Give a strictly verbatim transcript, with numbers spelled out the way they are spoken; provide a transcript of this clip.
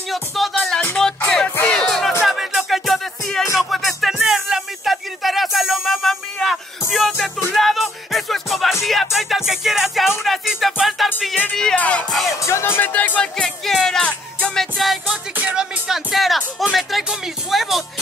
Toda la noche. Pues sí, tú no sabes lo que yo decía y no puedes tener la mitad, gritarás a lo mamá mía. Dios de tu lado, eso es cobardía. Tráete al que quieras y aún así te falta artillería. Yo no me traigo al que quiera, yo me traigo si quiero a mi cantera o me traigo mis huevos.